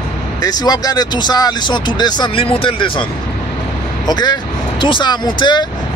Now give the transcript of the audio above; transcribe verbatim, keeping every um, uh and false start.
E si w ap gade tou sa, li son tou desann, li moute, li desann. Ok? Tou sa moute.